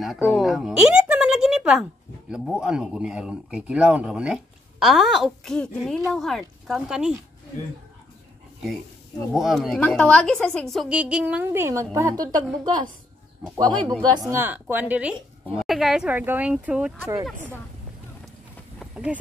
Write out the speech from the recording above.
Oh. Init naman lagi ni Pang. Labuan mo guni aron kay kilawon ra man eh. Ah, okay. Kinilaw heart. Kaon kani. Kay labuan man eh. Mang tawagi sa sigsugiging mang be, magpahatod tag bugas. Wa mo'y bugas nga kuan diri. Okay guys, we're going to church. Okay.